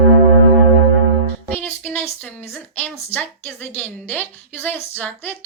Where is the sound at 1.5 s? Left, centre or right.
Left.